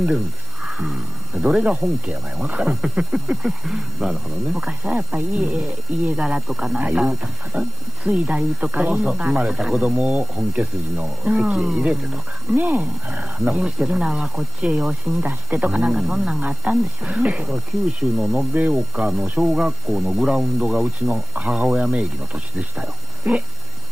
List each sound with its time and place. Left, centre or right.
0.7 s speech: centre
3.1 s speech: centre
12.5 s speech: right; by 18.5 s centre
18.5 s speech: right
18.9 s speech: centre
19.2 s speech: right
19.5 s speech: centre